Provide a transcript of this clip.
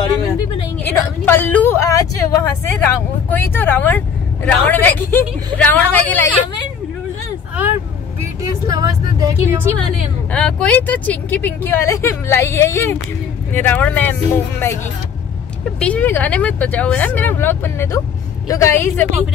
भी बनाएंगे। पल्लू आज वहाँ से कोई तो रावण मैगी लाई है। और बीटीएस लवर्स ने देख लिया किमची वाले हैं वो। कोई तो चिंकी पिंकी वाले लाई है ये रावण मैगी। बीच में गाने मत बजाओ यार, मेरा व्लॉग बनने दो। तो गाइस अभी।